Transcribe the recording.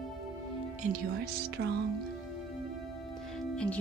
And you are strong. And you.